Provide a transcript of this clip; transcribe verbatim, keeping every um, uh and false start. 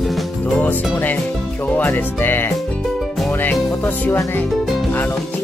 どうしてもね、今日はですね、もうね、今年はね、あの、いち